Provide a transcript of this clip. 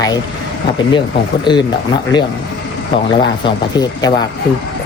ว่าเป็นเรื่องของคนอื่นดอกเนาะ เรื่องของระหว่างสองประเทศ แต่ว่าคือ